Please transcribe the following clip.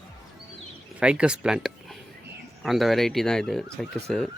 Cycas plant அந்த variety தான் இது சைக்கஸு.